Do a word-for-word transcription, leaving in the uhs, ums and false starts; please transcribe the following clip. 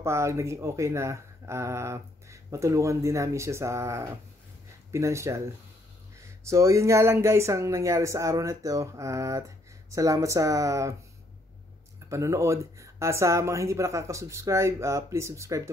Pag naging okay na, uh, matulungan din namin siya sa financial. So, yun nga lang guys ang nangyari sa araw na to. At salamat sa panonood. Uh, sa mga hindi pa nakaka-subscribe, uh, please subscribe to.